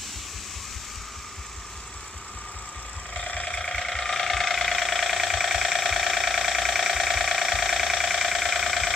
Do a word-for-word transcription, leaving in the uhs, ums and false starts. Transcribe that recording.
(no speech)